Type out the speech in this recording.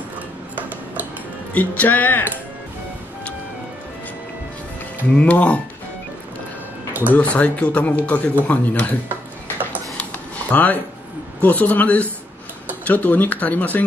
いっちゃえ。うまっ。これは最強卵かけご飯になる。はい、ごちそうさまです。ちょっとお肉足りません。